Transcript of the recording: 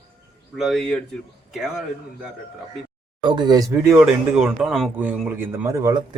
ஃபுல்லாகவே ஈ அடிச்சிருக்கும். கேமரா இருந்து இந்த அப்படி. ஓகே கைஸ், வீடியோட எண்டுக்கு வந்துட்டோம். நமக்கு உங்களுக்கு இந்த மாதிரி வலை.